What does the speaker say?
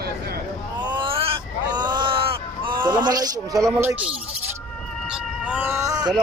Salam alaikum, salam alaikum. Salam.